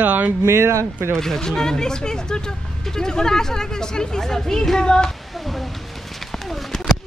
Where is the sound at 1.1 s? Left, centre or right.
Centre.